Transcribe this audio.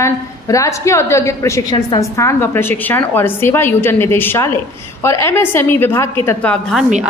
राजकीय औद्योगिक प्रशिक्षण संस्थान व प्रशिक्षण और सेवा योजन निदेशालय और MSME विभाग के तत्वावधान में।